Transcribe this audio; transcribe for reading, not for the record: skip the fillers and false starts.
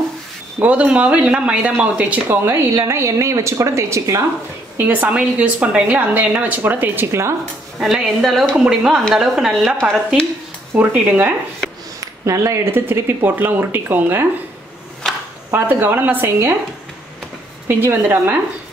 கோதுமை மாவு இல்லைன்னா மைதா மாவு தேய்ச்சிக்கோங்க. இல்லைன்னா எண்ணெயை வச்சு கூட தேய்ச்சிக்கலாம். நீங்கள் சமையலுக்கு யூஸ் பண்ணுறீங்களா அந்த எண்ணெய் வச்சு கூட தேய்ச்சிக்கலாம். நல்லா எந்த அளவுக்கு முடியுமோ அந்த அளவுக்கு நல்லா பரத்தி உருட்டிடுங்க. நல்லா எடுத்து திருப்பி போட்டுலாம் உருட்டிக்கோங்க. பார்த்து கவனமாக செய்யுங்க, பிஞ்சு வந்துடாமல்.